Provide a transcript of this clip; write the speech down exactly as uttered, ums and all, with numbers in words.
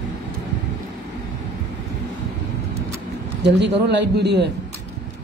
जल्दी करो, live video है।